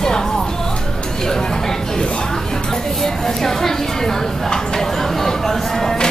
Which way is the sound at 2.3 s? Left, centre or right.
Centre.